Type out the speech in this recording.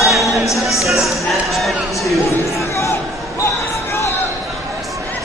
Texas, mat 22.